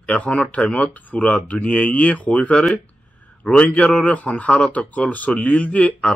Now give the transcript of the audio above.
Ehónor thaimot fura duniyaiye hoói fare Rohingyar uore hon hálot ókkol solil de.